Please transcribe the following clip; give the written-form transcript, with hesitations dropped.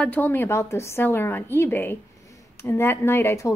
Told me about this seller on eBay, and that night I told